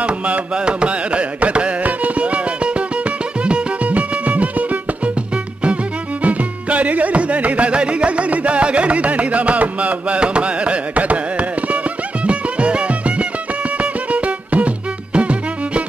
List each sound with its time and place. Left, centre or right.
0.0 s carnatic music: right
6.2 s music: right